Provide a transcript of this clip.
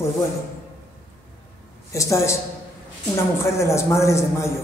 Pues bueno, esta es una mujer de las Madres de Mayo.